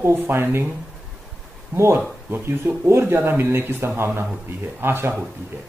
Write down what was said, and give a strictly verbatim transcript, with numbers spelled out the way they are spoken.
Of finding more, क्योंकि उसे और ज्यादा मिलने की संभावना होती है, आशा होती है।